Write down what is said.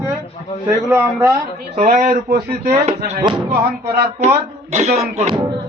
সেগুলো আমরা সবাইয়ের উপস্থিতিতে গ্রহণ করার পর বিতরণ করব।